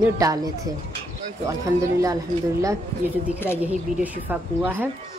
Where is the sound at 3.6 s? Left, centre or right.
Centre.